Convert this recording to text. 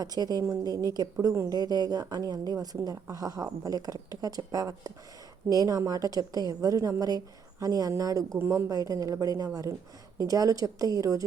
వచ్చేదేముంది? నీకెప్పుడూ ఉండేదేగా అని అంది వసుంధర. అహహ భలే కరెక్ట్గా చెప్పావత్తా. నేను ఆ మాట చెప్తే ఎవ్వరూ నమ్మరే అని అన్నాడు గుమ్మం బయట నిలబడిన వరుణ్. నిజాలు చెప్తే ఈ రోజుల్లో.